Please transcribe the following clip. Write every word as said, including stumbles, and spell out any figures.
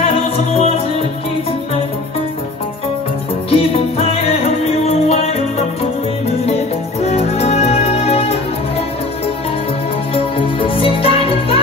Shadows on the walls of the cave tonight. Giving fire, help me unwind my perimeter. Seems like a